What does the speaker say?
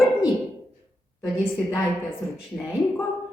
Згодні? Тоді сідайте зручненько.